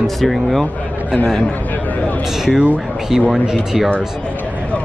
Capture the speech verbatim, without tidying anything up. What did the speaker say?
Steering wheel, and then two P one G T Rs.